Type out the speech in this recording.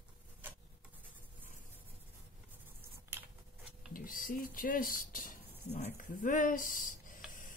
You see, just like this.